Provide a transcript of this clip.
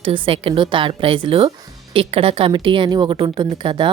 Second, third ప్రైజ్లు. ఇక్కడ committee అని ఒకటి ఉంటుంది కదా.